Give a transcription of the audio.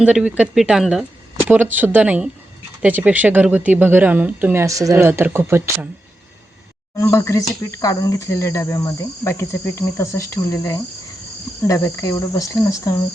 जर विकत पीठ आणलं पुरतसुद्धा नाही, त्याच्यापेक्षा घरगुती भगर आणून तुम्ही असं जळलं तर खूपच छान. भगरीचे पीठ काढून घेतलेलं आहे डब्यामध्ये, बाकीचं पीठ मी तसंच ठेवलेलं आहे. डब्यात काही एवढं बसलं नसतं. मी.